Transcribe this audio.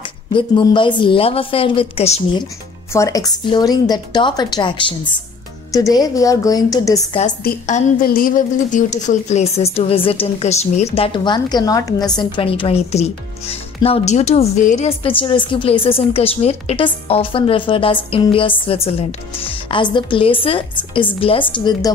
With Mumbai's love affair with Kashmir for exploring the top attractions. Today we are going to discuss the unbelievably beautiful places to visit in Kashmir that one cannot miss in 2023. Now, due to various picturesque places in Kashmir, it is often referred as India's Switzerland, as the place is blessed with the